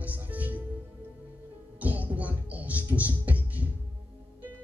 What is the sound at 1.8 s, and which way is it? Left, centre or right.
Speech, centre.